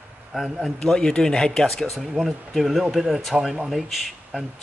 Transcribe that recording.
And like you're doing a head gasket or something, you want to do a little bit at a time on each and